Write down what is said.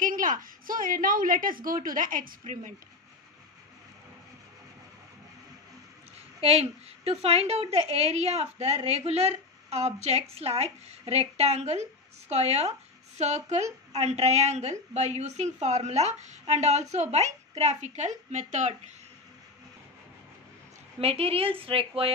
ஓகேங்களா? So now let us go to the experiment. Aim: to find out the area of the regular objects like rectangle, square, circle and triangle by using formula and also by graphical method. Materials required.